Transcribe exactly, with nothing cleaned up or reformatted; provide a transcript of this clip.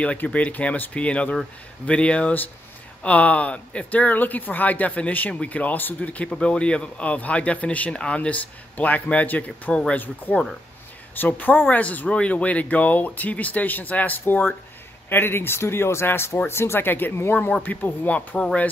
Like your Betacam S P and other videos. Uh, if they're looking for high definition, we could also do the capability of, of high definition on this Blackmagic ProRes recorder. So ProRes is really the way to go. T V stations ask for it. Editing studios ask for it. It seems like I get more and more people who want ProRes.